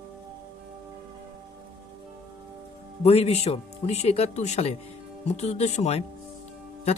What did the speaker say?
বহির্বিশ্ব। 1971 সালে মুক্তিযুদ্ধের সময়।